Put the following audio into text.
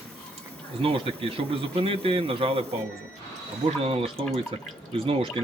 Знову ж таки, щоб зупинити, нажали паузу. Або ж вона налаштовується. І знову ж таки.